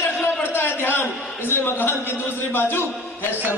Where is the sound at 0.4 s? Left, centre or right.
Left.